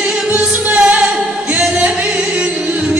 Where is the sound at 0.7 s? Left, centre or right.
Right.